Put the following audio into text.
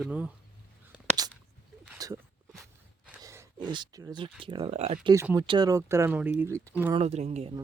ಎಷ್ಟು ಹೇಳಿದ್ರು ಕೇಳಲ್ಲ. ಅಟ್ಲೀಸ್ಟ್ ಮುಚ್ಚಾದ್ರು ಹೋಗ್ತಾರೆ ನೋಡಿ. ಈ ರೀತಿ ಮಾಡೋದ್ರೆ ಹೆಂಗೆ?